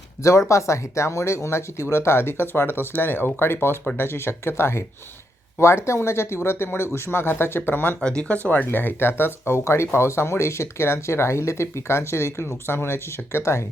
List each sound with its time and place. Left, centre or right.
0.2 s speech: left
8.0 s speech: centre
8.4 s speech: left